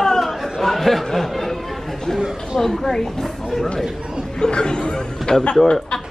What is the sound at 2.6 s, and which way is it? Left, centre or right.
Speech, centre.